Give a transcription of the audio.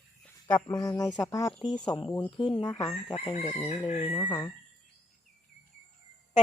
กลับมาในสภาพที่สมบูรณ์ขึ้นนะคะ จะเป็นแบบนี้เลยนะคะ